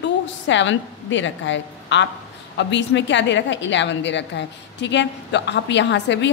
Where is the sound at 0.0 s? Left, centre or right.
Left.